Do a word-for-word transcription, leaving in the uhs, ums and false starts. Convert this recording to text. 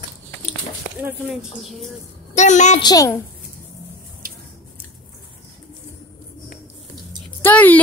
Look at my t-shirt. They're matching. They're.